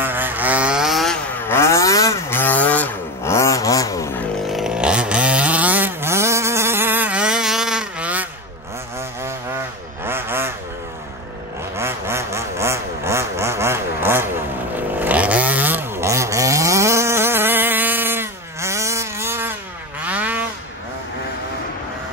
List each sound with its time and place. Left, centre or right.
0.0 s vehicle: centre
1.5 s vehicle: centre
4.5 s chainsaw: centre
10.0 s vehicle: centre
11.7 s vehicle: centre
15.0 s chainsaw: centre
20.1 s vehicle: centre